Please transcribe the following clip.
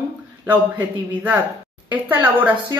La objetividad. Esta elaboración.